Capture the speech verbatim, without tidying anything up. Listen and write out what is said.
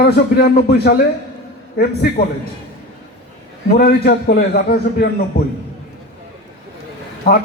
আঠারোশো বিরানব্বই সালে MC college, Murarichand college, আঠারোশো বিরানব্বই।